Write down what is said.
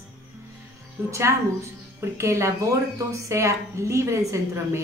Luchamos porque el aborto sea libre en Centroamérica.